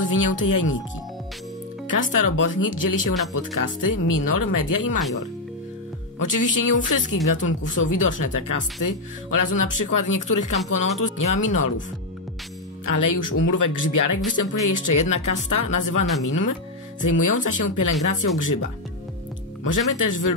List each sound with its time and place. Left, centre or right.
0.2 s speech: left
2.1 s speech: left
6.1 s speech: left
12.8 s speech: left